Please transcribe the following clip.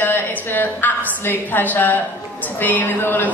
It's been an absolute pleasure to be with all of